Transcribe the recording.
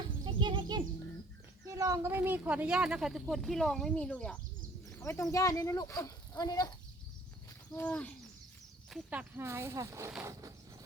ให้กินให้กิน ที่รองก็ไม่มีขออนุญาตนะคะทุกคนที่รองไม่มีเลยอ่ะ เอาไว้ตรงย่านี่นะลูกเออเออนี่นะ เฮ้ย ที่ตักหายค่ะ